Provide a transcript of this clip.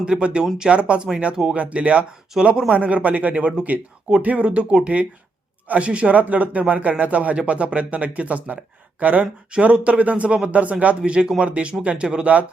मंत्रिपद देऊन 4-5 महिन्यात होऊ घातलेल्या सोलापूर महानगरपालिका निवडणुकीत कोठे विरुद्ध कोठे अशी शहरात लढत निर्माण करण्याचा भाजपाचा प्रयत्न नक्कीच असणार आहे. कारण शहर उत्तर विधानसभा मतदारसंघात विजयकुमार देशमुख यांच्या विरोधात.